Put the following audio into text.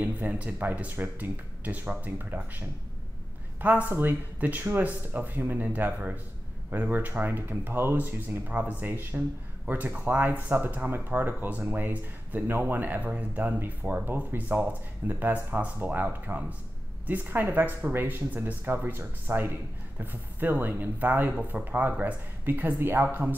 Invented by disrupting production. Possibly the truest of human endeavors, whether we're trying to compose using improvisation or to collide subatomic particles in ways that no one ever has done before, both result in the best possible outcomes. These kind of explorations and discoveries are exciting, they're fulfilling and valuable for progress because the outcomes